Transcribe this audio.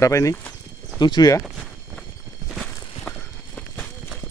Berapa ini? 7 ya?